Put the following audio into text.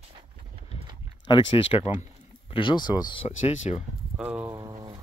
Алексеевич, как вам? Прижился у вас? Сеете его?